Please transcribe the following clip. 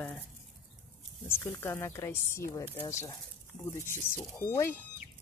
Насколько она красивая, даже будучи сухой.